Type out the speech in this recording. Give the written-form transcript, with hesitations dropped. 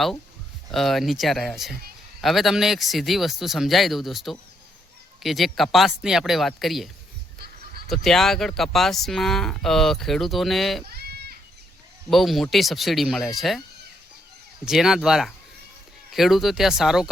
નીચા રહ્યા છે. હવે તમને એક સીધી વસ્તુ સમજાવી દઉં દોસ્તો, કે જે કપાસની આપણે વાત કરીએ તો ત્યાં આગળ કપાસમાં ખેડૂતોને બહુ મોટી સબસિડી મળે છે, જેના દ્વારા ખેડૂતો ત્યાં સારો.